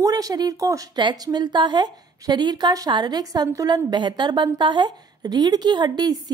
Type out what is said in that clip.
पूरे शरीर को स्ट्रेच मिलता है, शरीर का शारीरिक संतुलन बेहतर बनता है, रीढ़ की हड्डी।